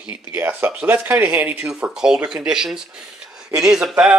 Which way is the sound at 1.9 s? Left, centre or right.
Centre.